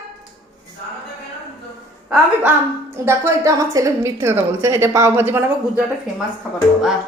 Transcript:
আমি দেখো, এটা আমার ছেলে মিথ্যে কথা বলছে। এটা পাও ভাজি বানাবো, গুজরাটে ফেমাস খাবার বাবা।